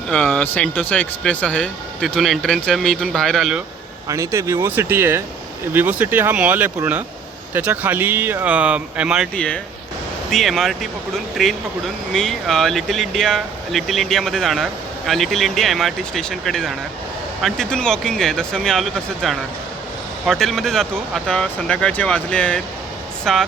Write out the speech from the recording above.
Sentosa express आहे, तिथून entrance आहे. मी इथून बाहेर आलो आणि ते विवो सिटी आहे. विवो सिटी हा मॉल आहे पूर्ण. त्याच्या खाली MRT आहे. ती MRT पकडून, ट्रेन पकडून मी लिटल इंडियामध्ये जाणार. लिटल इंडिया MRT स्टेशनकडे जाणार आणि तिथून वॉकिंग आहे. जसं मी आलो तसंच जाणार. हॉटेलमध्ये जातो. आता संध्याकाळचे वाजले आहेत 7.